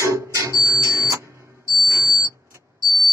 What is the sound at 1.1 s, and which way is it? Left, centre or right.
Music, right.